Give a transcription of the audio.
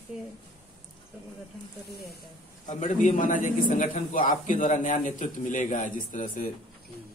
के सब गठन कर लिया जाए। अब मैडम ये माना जाए कि संगठन को आपके द्वारा नया नेतृत्व मिलेगा जिस तरह से।